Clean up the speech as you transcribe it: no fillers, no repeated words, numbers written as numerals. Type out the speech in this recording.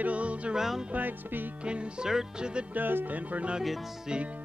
Around Pikes Peak in search of the dust and for nuggets seek.